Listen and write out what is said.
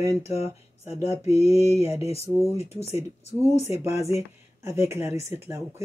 Ça doit payer, il y a des choses, tout c'est basé avec la recette là, ok?